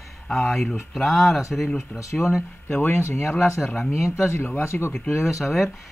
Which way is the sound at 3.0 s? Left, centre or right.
Left.